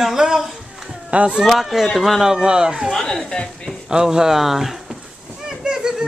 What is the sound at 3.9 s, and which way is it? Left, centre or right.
Speech, centre.